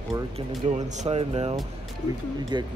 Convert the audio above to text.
We're gonna go inside now. We get.